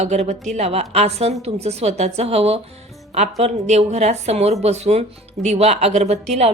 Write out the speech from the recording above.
अगरबत्ती लावा. आसन तुमचं स्वतःचं हवं. आपण देवघरात समोर बसून दिवा अगरबत्ती लावली.